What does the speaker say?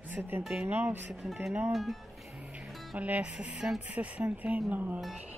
79, 79. Olha essa, 169.